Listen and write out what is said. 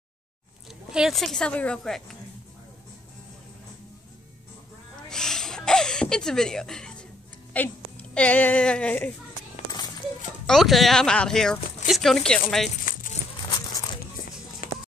Hey, let's take a selfie real quick. It's a video. Hey. Okay, I'm out of here. He's gonna kill me.